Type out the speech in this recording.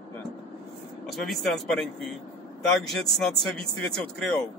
Ne. A jsme víc transparentní, takže snad se víc ty věci odkryjou.